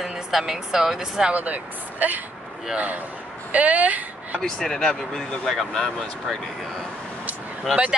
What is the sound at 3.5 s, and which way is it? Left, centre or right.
Speech, right.